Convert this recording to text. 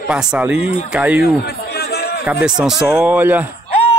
Passa ali, caiu. Cabeção só olha.